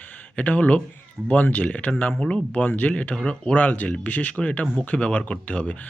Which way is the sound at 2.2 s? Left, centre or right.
Centre.